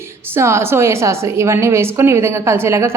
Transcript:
Soya sauce ఇవన్నీ వేసుకొని ఈ విధంగా కలిసేలాగా.